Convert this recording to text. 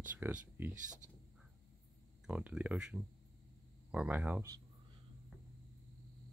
This goes east, going to the ocean or my house.